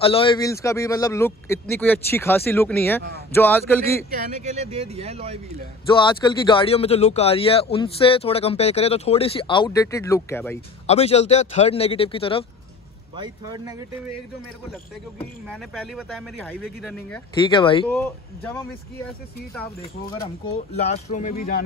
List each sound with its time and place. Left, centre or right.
0.0 s a man's voice: centre
4.4 s speech: right
6.0 s speech: centre
10.9 s speech: left
13.1 s a man's voice: centre
15.1 s speech: centre
17.5 s a man's voice: centre
17.8 s a man's voice: centre
19.8 s speech: centre